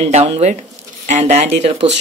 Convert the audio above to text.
Downward and anterior position.